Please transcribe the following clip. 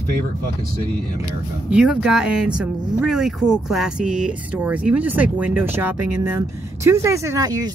Favorite fucking city in America. You have gotten some really cool, classy stores, even just like window shopping in them. Tuesdays is not usually.